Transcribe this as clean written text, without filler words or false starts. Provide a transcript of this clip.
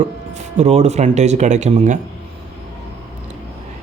Road frontage கிடைக்குமுங்க.